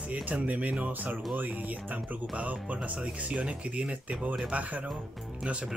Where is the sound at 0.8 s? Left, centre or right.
Right.